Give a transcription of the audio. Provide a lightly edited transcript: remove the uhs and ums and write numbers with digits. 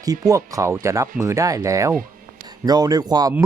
ที่พวกเขาจะรับมือได้แล้ว เงาในความ